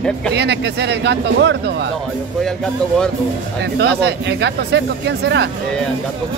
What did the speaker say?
Tiene que ser el gato gordo, ¿va? No, yo soy el gato gordo. Aquí entonces, ¿el gato seco quién será? El gato.